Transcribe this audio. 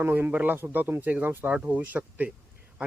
नोव्हेंबरला सुद्धा तुमची एक्झाम स्टार्ट होऊ शकते.